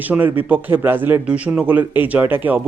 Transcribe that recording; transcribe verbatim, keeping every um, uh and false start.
নেশনের বিপক্ষে ব্রাজিলের দুই শূন্য গোলের এই জয়টাকে।